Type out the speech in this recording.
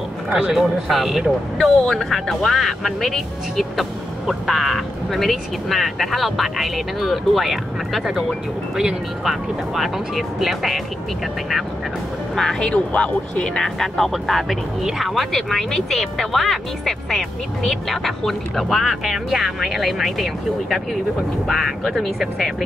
มันก็เลย อายแชโดว์นี่ทาไม่โดน โดนค่ะ แต่ว่ามันไม่ได้ชิดกับขนตา มันไม่ได้ชิดมาก แต่ถ้าเราปัดอายไลเนอร์ด้วยอ่ะ มันก็จะโดนอยู่ ก็ยังมีความที่แบบว่าต้องเช็ด แล้วแต่เทคนิคการแต่งหน้าของแต่ละคน มาให้ดูว่าโอเคนะ การต่อขนตาเป็นอย่างนี้ ถามว่าเจ็บไหมไม่เจ็บ แต่ว่ามีแสบๆนิดๆ แล้วแต่คนที่แบบว่าแพ้น้ำยาไหมอะไรไหม แต่อย่างพี่อุ๋ยกับพี่อุ๋ยเป็นคนผิวบาง ก็จะมีแสบๆ